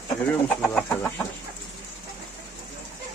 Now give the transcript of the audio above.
Görüyor musunuz arkadaşlar?